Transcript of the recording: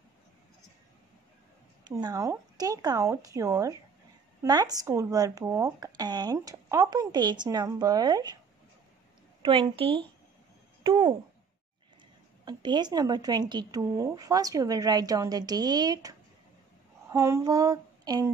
Now take out your math school workbook and open page number 22. On page number 22, first you will write down the date, homework and